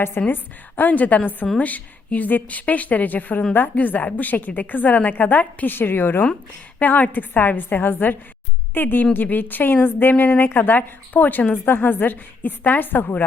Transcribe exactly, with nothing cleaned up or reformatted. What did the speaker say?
İsterseniz önceden ısınmış yüz yetmiş beş derece fırında güzel bu şekilde kızarana kadar pişiriyorum. Ve artık servise hazır. Dediğim gibi çayınız demlenene kadar poğaçanız da hazır. İster sahura,